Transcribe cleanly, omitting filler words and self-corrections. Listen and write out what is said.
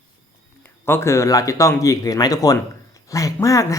ก็คือเราจะต้องยิงเห็นไหมทุกคน แหลกมากนะ